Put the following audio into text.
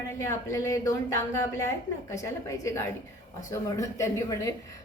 म्हणाले, आपल्याला हे दोन टांगा आपल्या आहेत ना, कशाला पाहिजे गाडी, असं म्हणून त्यांनी म्हणे.